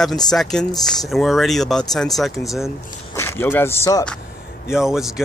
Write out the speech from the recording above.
7 seconds, and we're already about 10 seconds in. Yo guys, what's up? Yo, what's good?